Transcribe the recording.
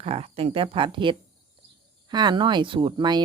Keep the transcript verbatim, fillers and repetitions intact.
ค่ะตั้งแต่ผัดเห็ด ห้าน้อยสูตรใหม่